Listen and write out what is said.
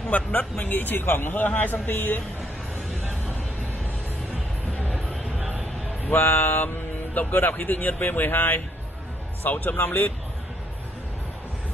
Mặt đất mình nghĩ chỉ khoảng hơn 2 cm đấy. Và động cơ đạp khí tự nhiên V12 6.5 lít.